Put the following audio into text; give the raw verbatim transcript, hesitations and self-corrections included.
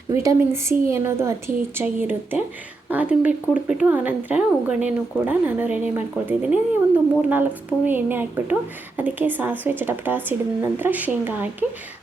Vitamin C ಅನ್ನೋದು ಅತಿ ಹೆಚ್ಚಾಗಿ ಇರುತ್ತೆ. ಅದನ್ನು ಬಿಟ್ಟು ಕುಡಿದ್ಬಿಟ್ಟು ಆನಂತರ ಒಗ್ಗರಣೆನೂ ಕೂಡ ನಾನು ರೆಡಿ ಮಾಡ್ಕೊಳ್ತಿದ್ದೀನಿ. ಒಂದು ಮೂರು ನಾಲ್ಕು ಸ್ಪೂನು ಎಣ್ಣೆ ಹಾಕಿಬಿಟ್ಟು ಅದಕ್ಕೆ ಸಾಸಿವೆ ಚಟಪಟ ಸಿಡಿದ ನಂತರ ಶೇಂಗಾ ಹಾಕಿ.